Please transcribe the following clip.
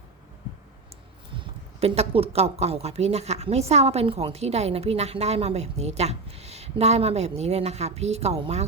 เป็นตะกรุดเก่าๆค่ะพี่นะคะ ไม่ทราบว่าเป็นของที่ใดนะพี่นะได้มาแบบนี้จ้ะ ได้มาแบบนี้เลยนะคะ พี่เก่ามาก